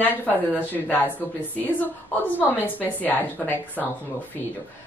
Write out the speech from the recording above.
De fazer as atividades que eu preciso ou dos momentos especiais de conexão com meu filho?